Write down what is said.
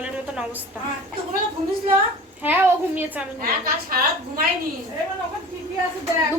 মতন অবস্থা। হ্যাঁ, ও ঘুমিয়েছে, আমি হ্যাঁ, কাল সারা রাত ঘুমাইনি। কি কি আছে দেখ।